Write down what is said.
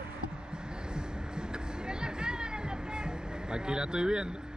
Aquí la estoy viendo.